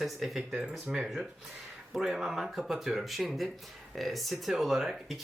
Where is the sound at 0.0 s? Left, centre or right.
Centre.